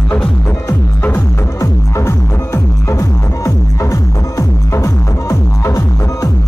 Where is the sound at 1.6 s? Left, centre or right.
Left.